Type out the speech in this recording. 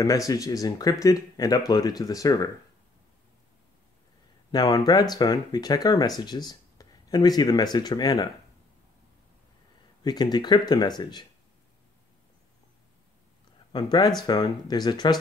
The message is encrypted and uploaded to the server. Now on Brad's phone, we check our messages and we see the message from Anna. We can decrypt the message. On Brad's phone, there's a trust